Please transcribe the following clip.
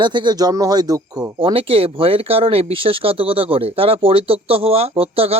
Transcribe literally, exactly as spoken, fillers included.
থেকে জন্ম হয় দুঃখ। অনেকে ভয়ের কারণে বিশ্বাসঘাতকতা করে। তারা পরিত্যক্ত হওয়া, প্রত্যাঘাত।